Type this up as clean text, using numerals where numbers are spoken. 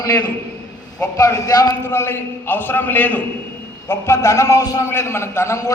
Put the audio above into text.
లేదు, గొప్ప విద్యావంతుల అవసరం లేదు, గొప్ప ధనం అవసరం లేదు. మనకు ధనం కూడా.